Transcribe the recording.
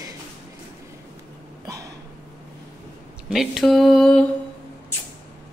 Mithu.